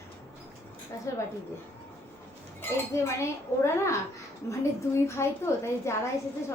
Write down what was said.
কাঁসার বাটি দিয়ে। এই যে মানে ওরা না, মানে দুই ভাই তো, তাই যারা এসেছে।